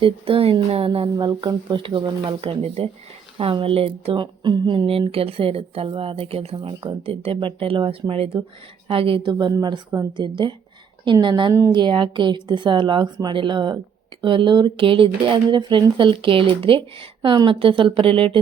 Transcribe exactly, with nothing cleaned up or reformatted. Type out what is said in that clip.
ಇತ್ತು. ಇನ್ನು ನಾನು ಮಲ್ಕೊಂಡು ಪೋಸ್ಟ್ಗೆ ಬಂದು ಮಲ್ಕೊಂಡಿದ್ದೆ. ಆಮೇಲೆ ಎದ್ದು ಇನ್ನೇನು ಕೆಲಸ ಇರುತ್ತಲ್ವ, ಅದೇ ಕೆಲಸ ಮಾಡ್ಕೊತಿದ್ದೆ. ಬಟ್ಟೆ ಎಲ್ಲ ವಾಶ್ ಮಾಡಿದ್ದು ಹಾಗೆ ಇದ್ದು ಬಂದು ಮಾಡಿಸ್ಕೊತಿದ್ದೆ. ಇನ್ನು ನನಗೆ ಯಾಕೆ ಇಷ್ಟು ದಿವಸ ಲಾಗ್ಸ್ ಮಾಡಿಲ್ಲ ಕೆಲವರು ಕೇಳಿದ್ರಿ, ಅಂದರೆ ಫ್ರೆಂಡ್ಸಲ್ಲಿ ಕೇಳಿದ್ರಿ, ಮತ್ತು ಸ್ವಲ್ಪ ರಿಲೇಟಿವ್ಸ್.